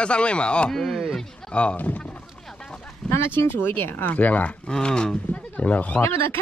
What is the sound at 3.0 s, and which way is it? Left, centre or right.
Speech, left.